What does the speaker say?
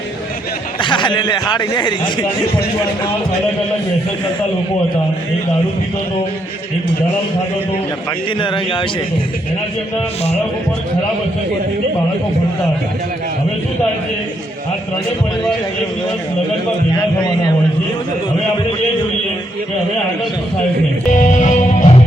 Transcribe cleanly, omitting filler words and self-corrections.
લે લે, હાડી નેહરી ગઈ. ત્રણેય પરિવારમાં અલગ અલગ વ્યસન કરતા લોકો હતા. એક દારૂ પીતો હતો, એક ઉજાળામાં ખાતો હતો. ભક્તિનો રંગ આવશે. એનાથી એમના બાળકો પર ખરાબ અસર પડતી હતી, બાળકો ભણતા હતા. હવે શું થાય છે? આ ત્રણેય પરિવાર એક દિવસ લગ્નમાં ભેગા થવાના હોય છે. હવે આપણે એ જોઈએ કે હવે આગળ શું થાય છે.